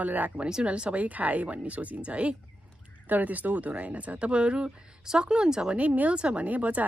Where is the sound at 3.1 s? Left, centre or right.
Right.